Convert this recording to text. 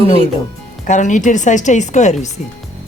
কারণ ইটের সাইজটা স্কোয়ার হয়েছে।